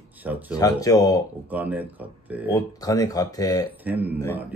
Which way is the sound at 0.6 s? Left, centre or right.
Centre.